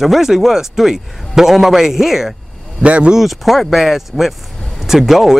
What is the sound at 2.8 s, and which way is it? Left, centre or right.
Speech, right.